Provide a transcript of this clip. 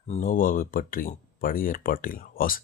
நோவாவைப் பற்றி பழைய ஏற்பாட்டில் வாசித்து.